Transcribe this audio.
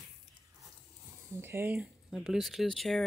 Okay, my Blue's Clues chair.